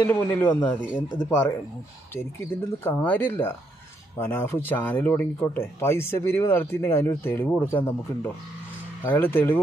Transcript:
മുന്നിൽ വന്നാൽ മതി. ഇത് ശരിക്കും ഇതിന്റെ ഒന്നും കാര്യമില്ല. മനാഫ് ചാനൽ തുടങ്ങിക്കോട്ടെ. പൈസ പിരിവ് നടത്തിയിട്ടുണ്ടെങ്കിൽ അതിനൊരു തെളിവ് കൊടുക്കാൻ നമുക്കുണ്ടോ? അയാൾ തെളിവ്.